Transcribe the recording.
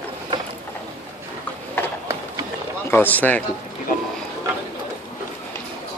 ขอแทรก